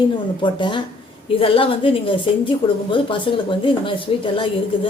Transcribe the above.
ஒன்று போட்டேன். இதெல்லாம் வந்து நீங்கள் செஞ்சு கொடுக்கும்போது பசங்களுக்கு வந்து இந்த மாதிரி ஸ்வீட்டெல்லாம் இருக்குது.